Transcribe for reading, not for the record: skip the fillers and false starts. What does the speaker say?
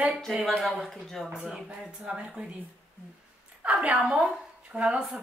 Ci è arrivata da qualche giorno. Sì, penso da mercoledì. Apriamo con la nostra.